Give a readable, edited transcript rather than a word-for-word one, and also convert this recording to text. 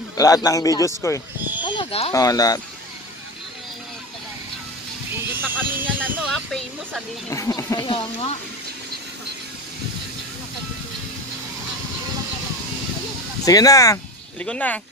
Lahat ng videos ko eh. Talaga? Oo, lahat. Hindi pa kami niyan ano ah, famous sabihin mo. Kaya nga. Sige na, ligo na.